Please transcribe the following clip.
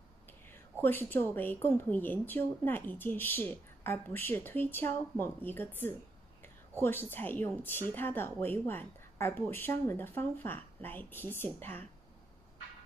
或是作为共同研究那一件事，而不是推敲某一个字，或是采用其他的委婉而不伤人的方法来提醒他。